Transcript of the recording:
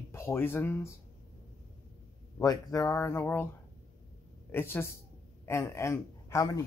Poisons like there are in the world. It's just, and how many